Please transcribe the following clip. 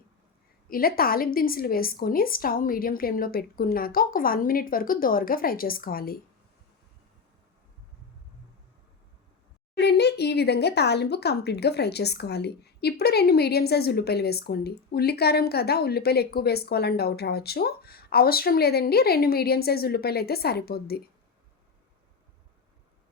ఇలా తాలింపు దినుసులు వేసుకొని స్టవ్ మీడియం ఫ్లేమ్లో పెట్టుకున్నాక ఒక 1 మినిట్ వరకు దోరగా ఫ్రై చేసుకోవాలి. చూడండి, ఈ విధంగా తాలింపు కంప్లీట్గా ఫ్రై చేసుకోవాలి. ఇప్పుడు 2 మీడియం సైజ్ ఉల్లిపాయలు వేసుకోండి. ఉల్లికారం కదా, ఉల్లిపాయలు ఎక్కువ వేసుకోవాలని డౌట్ రావచ్చు. అవసరం లేదండి, 2 మీడియం సైజ్ ఉల్లిపాయలు అయితే సరిపోద్ది.